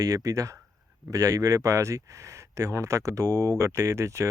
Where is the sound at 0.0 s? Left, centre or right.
Right.